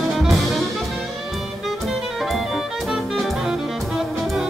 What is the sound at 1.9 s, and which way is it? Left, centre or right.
Music, centre.